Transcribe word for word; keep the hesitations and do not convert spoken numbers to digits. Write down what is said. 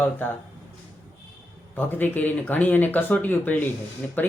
આવતા ભક્તિ કરીને ઘણી એને કસોટીઓ પડી છે અને.